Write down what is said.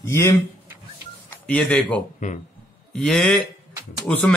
ये देखो, ये उसमें।